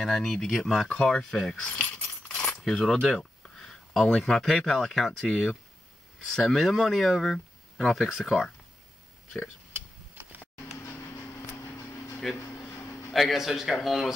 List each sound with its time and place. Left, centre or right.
0.0 s speech: centre
0.8 s speech: centre
2.3 s coin: centre
4.6 s speech: centre
12.2 s speech: centre
12.6 s a sound: left
13.1 s speech: centre